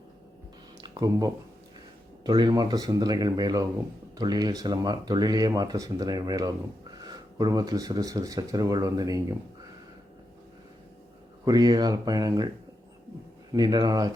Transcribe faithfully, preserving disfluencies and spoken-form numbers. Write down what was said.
கும்பம், தொழில் மாற்ற சிந்தனைகள் மேலோங்கும். தொழிலில் சில மா தொழிலையே மாற்ற சிந்தனைகள் மேலோங்கும். குடும்பத்தில் சிறு சிறு சச்சரவுகள் வந்து நீங்கும். குறுகிய கால பயணங்கள், நீண்ட நாளாக.